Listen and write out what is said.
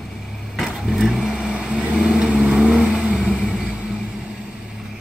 (no speech)